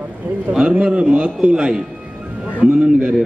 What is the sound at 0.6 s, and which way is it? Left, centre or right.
A man's voice, centre.